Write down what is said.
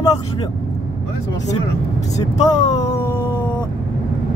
Marche bien. Ouais, ça marche pas mal. C'est pas.